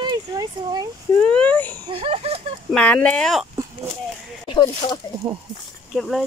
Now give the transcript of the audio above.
สวยสวย เฮ้ยหมานแล้ว เก็บเลย